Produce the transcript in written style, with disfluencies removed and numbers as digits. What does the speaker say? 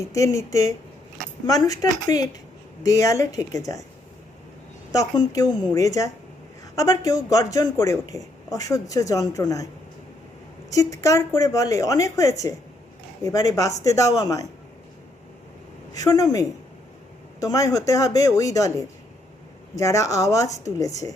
নিতে নিতে মানুষটার পেট দেয়ালে ঠেকে যায়। তখন কেউ মরে যায়, আবার কেউ গর্জন করে ওঠে অসহ্য যন্ত্রণায়, চিৎকার করে বলে, অনেক হয়েছে, এবারে বাঁচতে দাও আমায়। শোনো মেয়ে, তোমায় হতে হবে ওই দলের যারা আওয়াজ তুলেছে।